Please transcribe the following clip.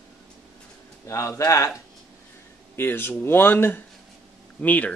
Now that is 1 meter.